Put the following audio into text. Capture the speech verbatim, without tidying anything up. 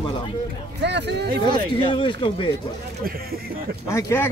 Madame. vijftig euro is nog beter. Maar je krijgt